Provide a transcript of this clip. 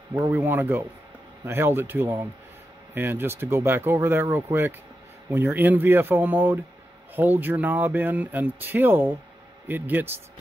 where we want to go. I held it too long. And just to go back over that real quick, when you're in VFO mode, hold your knob in until it gets